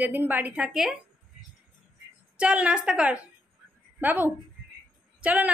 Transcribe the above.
যেদিন বাড়ি থাকে। চল নাস্তা কর বাবু, চলো।